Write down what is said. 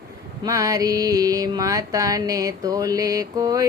મારી માતાને તોલે કોઈ.